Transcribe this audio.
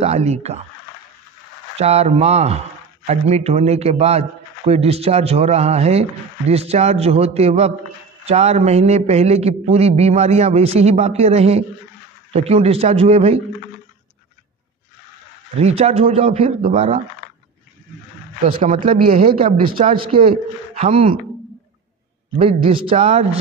अली का 4 माह एडमिट होने के बाद कोई डिस्चार्ज हो रहा है, डिस्चार्ज होते वक्त 4 महीने पहले की पूरी बीमारियां वैसे ही बाकी रहें तो क्यों डिस्चार्ज हुए भाई? रिचार्ज हो जाओ फिर दोबारा। तो इसका मतलब यह है कि अब डिस्चार्ज के हम भाई डिस्चार्ज।